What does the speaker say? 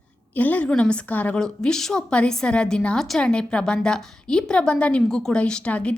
ಎಲ್ಲರಿಗೂ ನಮಸ್ಕಾರಗಳು. ವಿಶ್ವ ಪರಿಸರ ದಿನಾಚರಣೆ ಪ್ರಬಂಧ. ಈ ಪ್ರಬಂಧ ನಿಮಗೂ ಕೂಡ ಇಷ್ಟ ಆಗಿದ್ದರೆ.